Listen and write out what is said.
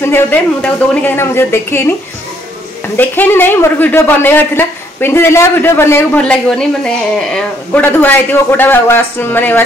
ପିନ୍ଧିବାକୁ ଦେ, ମୁଁ ତାକୁ ଦଉନି, କାହିଁକିନା ମୁଁ ଯେହେତୁ ଦେଖେଇନି ନାହିଁ, ମୋର ଭିଡ଼ିଓ ବନେଇବାର ଥିଲା। ପିନ୍ଧିଦେଲେ ଆଉ ଭିଡ଼ିଓ ବନେଇବାକୁ ଭଲ ଲାଗିବନି, ମାନେ କୋଉଟା ଧୁଆ ହେଇଥିବ, କୋଉଟା ମାନେ।